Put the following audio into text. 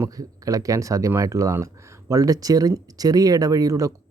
നമുക്ക് കിളയ്ക്കാൻ സാധ്യമായിട്ടുള്ളതാണ്. വളരെ ചെറിയ ഇടവഴിയിലൂടെ.